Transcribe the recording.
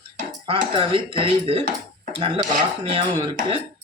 பார்த்தாவே தெரியுது, நல்ல வாசனையாகவும் இருக்குது.